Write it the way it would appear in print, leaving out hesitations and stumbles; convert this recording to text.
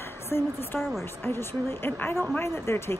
Same with the Star Wars. I just really, and I don't mind that they're taking